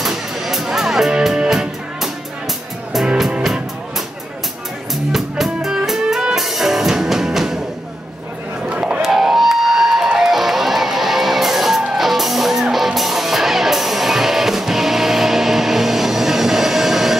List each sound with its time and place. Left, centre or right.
0.0 s music: centre
5.1 s music: centre
8.6 s a sound: centre
9.0 s music: centre